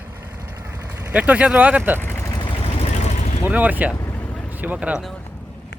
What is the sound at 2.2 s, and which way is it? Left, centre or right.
Vehicle, left.